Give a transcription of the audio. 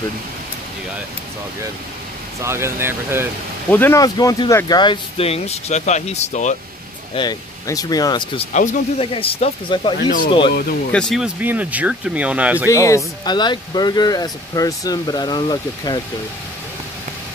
You got it. It's all good. It's all good in the neighborhood. Well, then I was going through that guy's things because I thought he stole it. Hey, thanks for being honest, because I was going through that guy's stuff because I thought he stole it. Because he was being a jerk to me all night. I was like, The thing is, I like Burger as a person, but I don't like your character.